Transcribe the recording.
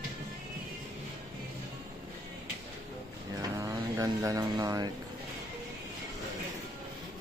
Yan, ganda ng Nike.